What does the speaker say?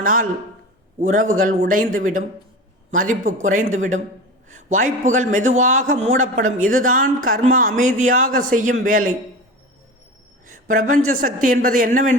ஆனால் உறவுகள் உடைந்துவிடும், மதிப்பு குறைந்துவிடும், வாய்ப்புகள் மெதுவாக மூடப்படும். இதுதான் கர்மா அமைதியாக செய்யும் வேலை. பிரபஞ்ச சக்தி என்பது என்னவென்றால்,